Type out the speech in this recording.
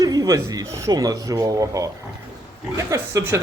Живій вазі, що в нас жива вага? Якось взагалі.